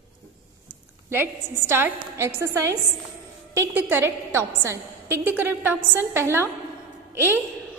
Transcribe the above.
Let's start exercise. Tick the correct option. Tick the correct option. पहला, A.